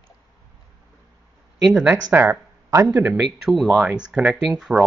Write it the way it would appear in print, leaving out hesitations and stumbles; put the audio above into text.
In the next step, I'm going to make two lines connecting from